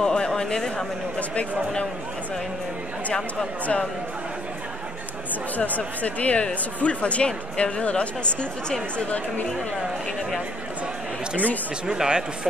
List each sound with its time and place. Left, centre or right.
0.0 s speech: centre
3.3 s speech: left
5.6 s speech: left
11.8 s speech: right